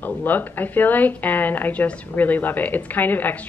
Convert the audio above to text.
look, I feel like, and I just really love it. It's kind of extra.